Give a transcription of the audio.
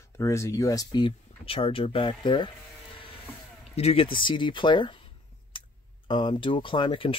There is a USB charger back there. You do get the CD player, dual climate control.